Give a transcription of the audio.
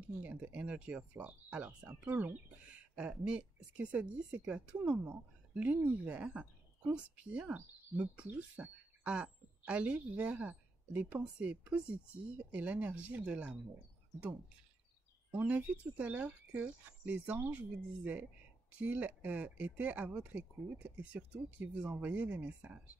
And the energy of love. Alors, c'est un peu long, mais ce que ça dit, c'est qu'à tout moment, l'univers conspire, me pousse à aller vers les pensées positives et l'énergie de l'amour. Donc, on a vu tout à l'heure que les anges vous disaient qu'ils étaient à votre écoute et surtout qu'ils vous envoyaient des messages.